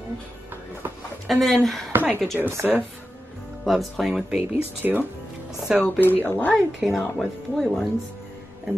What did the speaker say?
And then Micah Joseph loves playing with babies too. So Baby Alive came out with boy ones. And